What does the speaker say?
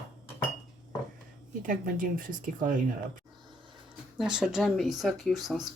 I tak będziemy wszystkie kolejno robić. Nasze dżemy i soki już są.